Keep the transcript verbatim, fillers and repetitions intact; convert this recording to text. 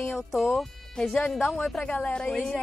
Eu tô. Rejane, dá um oi pra galera aí. Oi,